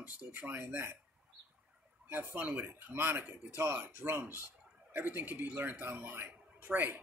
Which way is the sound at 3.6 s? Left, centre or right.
Right.